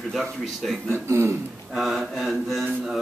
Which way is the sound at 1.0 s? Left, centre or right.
Right.